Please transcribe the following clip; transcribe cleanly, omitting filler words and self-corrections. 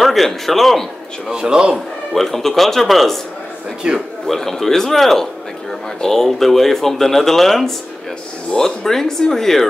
Jurgen, shalom. Shalom. Shalom. Welcome to Culture Buzz. Thank you. Welcome to Israel. Thank you very much. All the way from the Netherlands. Yes. What brings you here?